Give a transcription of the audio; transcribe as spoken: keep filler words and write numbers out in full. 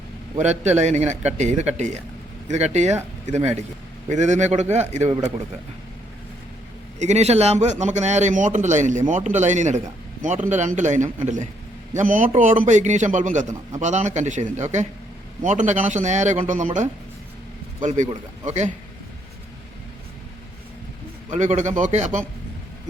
ഒരൊറ്റ ലൈൻ ഇങ്ങനെ കട്ട് ചെയ്യുക. ഇത് കട്ട് ചെയ്യുക, ഇത് കട്ട് ചെയ്യുക, ഇത് മേടിക്കുക. അപ്പോൾ ഇത് ഇതുമേ കൊടുക്കുക, ഇത് ഇവിടെ കൊടുക്കുക. ഇഗ്നീഷൻ ലാമ്പ് നമുക്ക് നേരെ ഈ മോട്ടറിന്റെ ലൈനില്ലേ, മോട്ടറിന്റെ ലൈനിൽ നിന്ന് എടുക്കാം. മോട്ടറിന്റെ രണ്ട് ലൈനും ഉണ്ടല്ലേ. ഞാൻ മോട്ടർ ഓടുമ്പോൾ ഇഗ്നീഷൻ ബൾബും കത്തണം. അപ്പോൾ അതാണ് കണ്ടീഷൻ ഇതിന്റെ. ഓക്കെ, മോട്ടറിന്റെ കണക്ഷൻ നേരെ കൊണ്ടുവന്ന് നമ്മുടെ ബൾബിൽ കൊടുക്കാം. ഓക്കെ, ബൾബിൽ കൊടുക്കുമ്പോൾ ഓക്കെ. അപ്പം.